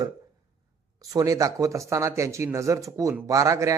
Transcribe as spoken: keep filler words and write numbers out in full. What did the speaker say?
सोने दाखवत असताना त्यांची नजर चुकवून बारा ग्रॅम.